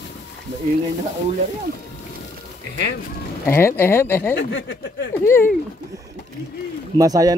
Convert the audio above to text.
Maingay na sa cooler yan. Ehem. Ehem, ehem, ehem. Masaya.